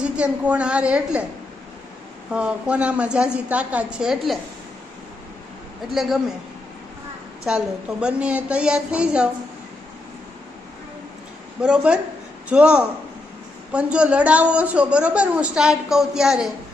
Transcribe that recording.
જીતે ને કોણ હારે એટલે કોનામાં જાજી તાકાત છે એટલે ગમે. ચાલો, તો બંને તૈયાર થઈ જાઓ, બરોબર? જો પંજો લડાવો છો, બરોબર? હું સ્ટાર્ટ કહું ત્યારે.